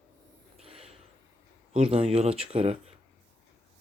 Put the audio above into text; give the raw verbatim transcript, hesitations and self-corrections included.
Buradan yola çıkarak.